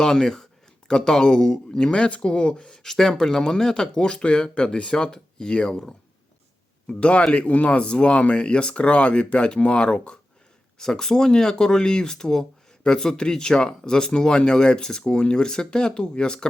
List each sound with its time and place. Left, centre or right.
0.0 s speech: centre
2.8 s speech: centre
6.8 s speech: left
10.8 s speech: centre